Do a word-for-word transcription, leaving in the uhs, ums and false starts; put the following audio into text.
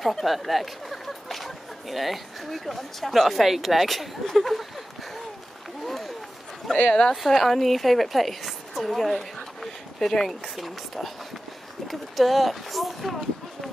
Proper leg, you know, not a fake leg. But yeah, that's like our new favourite place to go for drinks and stuff. Look at the ducks.